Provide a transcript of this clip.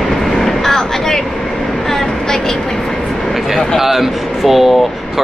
Oh, I don't, like 8.5. Okay. For